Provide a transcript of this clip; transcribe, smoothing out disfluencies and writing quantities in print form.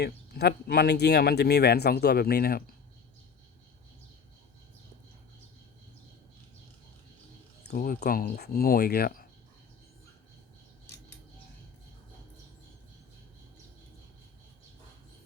ถ้ามันจริงๆอ่ะมันจะมีแหวนสองตัวแบบนี้นะครับ โอ้ยกล้องโง่อีกแล้ว